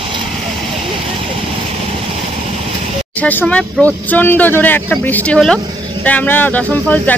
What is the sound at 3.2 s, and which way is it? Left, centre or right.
Speech, centre.